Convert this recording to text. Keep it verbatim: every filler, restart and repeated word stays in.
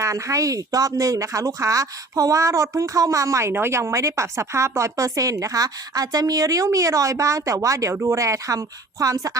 านให้อีกรอบนึงนะคะ ลูกค้า เพราะว่ารถเพิ่งเข้ามาใหม่เนาะยังไม่ได้ปรับสภาพ ร้อยเปอร์เซ็นต์นะคะ อาจจะมีริ้วมีรอยบ้าง แต่ว่าเดี๋ยวดูแลทำความสะอาด